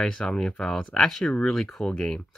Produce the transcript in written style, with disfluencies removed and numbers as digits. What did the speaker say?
Somnium Files. Actually, a really cool game.